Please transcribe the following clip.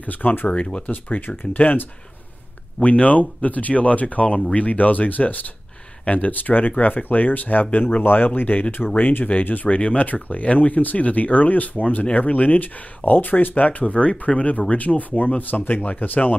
Because contrary to what this preacher contends, we know that the geologic column really does exist, and that stratigraphic layers have been reliably dated to a range of ages radiometrically. And we can see that the earliest forms in every lineage all trace back to a very primitive original form of something like a